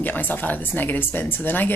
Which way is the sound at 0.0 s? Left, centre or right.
Left.